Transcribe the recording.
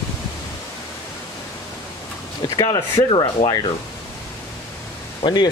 It's got a cigarette lighter. When do you